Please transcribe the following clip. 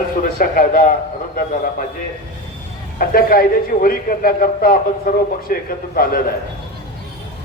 सुरक्षा कायदा रद्द झाला पाहिजे आणि त्या कायद्याची होळी करण्याकरता आपण सर्व पक्ष एकत्रित आलेला आहे.